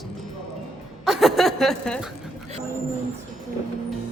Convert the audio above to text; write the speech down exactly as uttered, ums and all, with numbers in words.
저희는 지금.